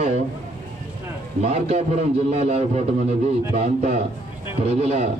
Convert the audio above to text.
మార్కాపురం జిల్లా లేకపోవటం అనేది ఈ ప్రాంత ప్రజల